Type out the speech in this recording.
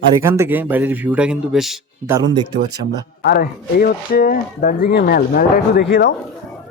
আর এখান থেকে বাইরের ভিউটা কিন্তু বেশ দারুণ দেখতে পাচ্ছি আমরা। আর এই হচ্ছে দার্জিলিংয়ের ম্যালটা একটু দেখিয়ে দাও।